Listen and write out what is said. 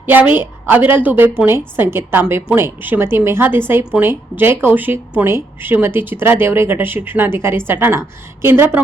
यावेळी अविरल दुबे पुणे, संकेत तांबे पुणे, श्रीमती मेहा देसाई पुणे, जय कौशिक पुणे, श्रीमती चित्रा देवरे गटशिक्षणाधिकारी सटाणा, केंद्र.